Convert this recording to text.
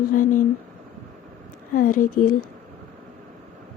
அவனின் அருகில்.